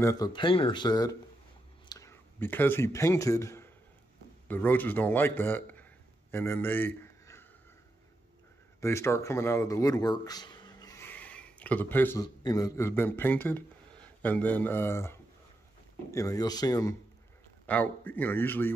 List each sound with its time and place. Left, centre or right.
0.0 s a man's voice: centre
8.8 s a man's voice: centre